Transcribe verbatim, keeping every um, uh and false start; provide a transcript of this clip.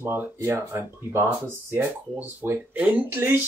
Mal eher ein privates, sehr großes Projekt. Endlich!